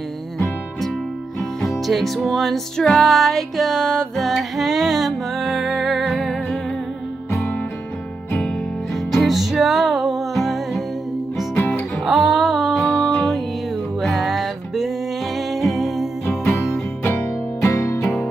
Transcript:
Takes one strike of the hammer to show us all you have been.